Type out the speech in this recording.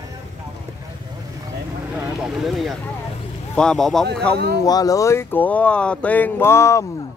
Pha bỏ bóng không qua lưới của Tiên Bom.